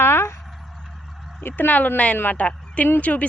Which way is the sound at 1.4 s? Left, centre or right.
Left.